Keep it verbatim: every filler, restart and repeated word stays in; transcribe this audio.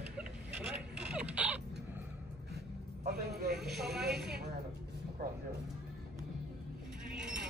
I think he goes ran across here.